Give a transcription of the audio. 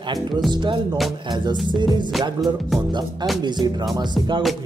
Actress well known as a series regular on the NBC drama Chicago.